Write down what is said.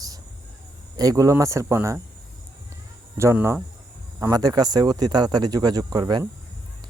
এইগুলো মাছের পোনা জন্য আমাদের কাছে অতি তাড়াতাড়ি যোগাযোগ করবেন।